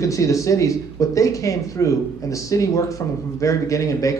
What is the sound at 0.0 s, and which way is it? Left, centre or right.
Speech, left.